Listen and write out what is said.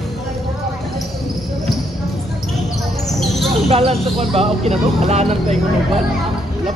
Ang balance sa kwan ba? Okay na to? Kalanan tayo ng kwan.